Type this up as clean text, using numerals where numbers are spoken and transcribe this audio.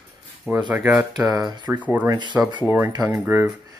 Was I got 3/4 inch subflooring tongue and groove.